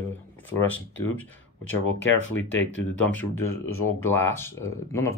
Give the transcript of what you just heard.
fluorescent tubes, which I will carefully take to the dumpster. This is all glass. None of